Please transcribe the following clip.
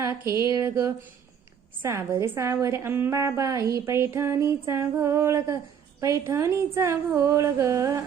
खेळ ग. सावर सावर अंबाबाई पैठणीचा घोळ ग, पैठणीचा घोळ ग.